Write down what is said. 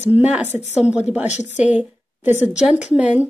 I said somebody, but I should say there's a gentleman.